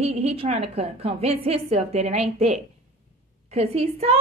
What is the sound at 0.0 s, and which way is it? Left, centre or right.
A woman's voice, right.